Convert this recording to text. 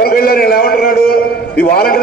కళ్యాణ్ ఏమంటున్నాడు? ఈ వాలంటీర్.